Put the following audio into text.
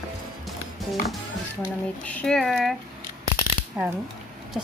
Okay, just wanna make sure. Just